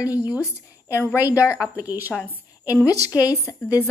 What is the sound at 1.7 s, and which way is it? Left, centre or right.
Speech, right.